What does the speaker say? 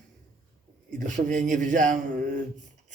I dosłownie nie wiedziałem,